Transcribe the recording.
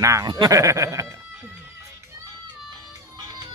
Nang.